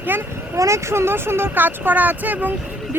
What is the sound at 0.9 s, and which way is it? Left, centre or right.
Speech, right.